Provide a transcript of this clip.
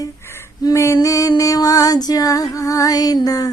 মেনে নেওয়া যায় না।